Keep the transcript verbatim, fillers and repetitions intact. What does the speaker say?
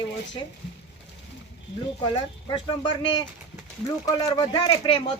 એવો છે blue colour. કસ્ટમરને બ્લુ કલર વધારે પ્રેમ હતો.